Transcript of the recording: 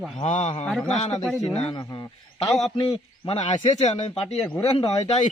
হ্যাঁ হ্যাঁ না না দেখছি, না না, হ্যাঁ, তাও আপনি মানে আসেছেন, আমি পাটিয়ে ঘুরেন না, এটাই।